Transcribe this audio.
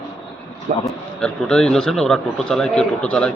এরা totally innocent. ওরা টোটো চালায়, কেউ টোটো চালায়।